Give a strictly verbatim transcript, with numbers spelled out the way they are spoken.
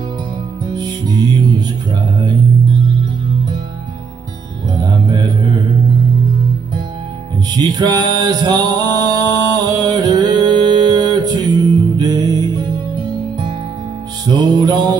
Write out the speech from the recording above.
She was crying when I met her, and she cries harder today. So don't.